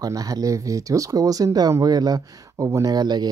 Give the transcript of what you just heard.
Khona le video usigwebo sentambo-ke la ubonakala-ke.